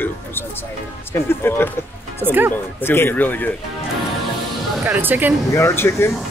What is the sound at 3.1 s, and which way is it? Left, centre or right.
Music, left.